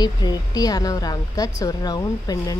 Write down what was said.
ப்ரிட்டியான ஒரு அன்கட்ஸ், ஒரு round pendant.